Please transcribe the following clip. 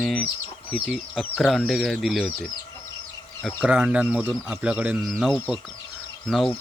किती 11 अंडे दिले होते. 11 अंड्यांमधून आपल्याकडे 9.